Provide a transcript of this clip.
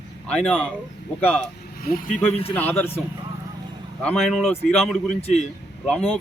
ఆయన ఒక మూర్తీభవించిన ఆదర్శం. రామాయణంలో శ్రీరాముడి గురించి రామో.